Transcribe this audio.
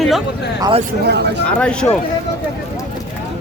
নিল? 250। 250।